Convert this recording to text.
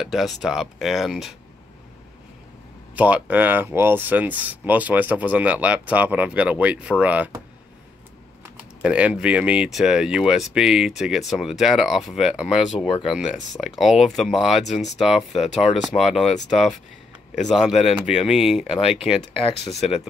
Desktop and thought, well, since most of my stuff was on that laptop and I've got to wait for an NVMe to USB to get some of the data off of it, I might as well work on this. Like, all of the mods and stuff, the TARDIS mod and all that stuff, is on that NVMe, and I can't access it at the